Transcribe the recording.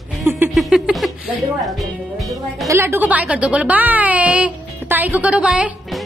तो लड्डू को बाय कर दो, बोलो बाय। ताई को करो बाय।